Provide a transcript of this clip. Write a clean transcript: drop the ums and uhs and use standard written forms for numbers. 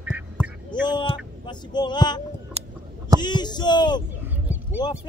Boa, passe bom lá. Isso! Boa,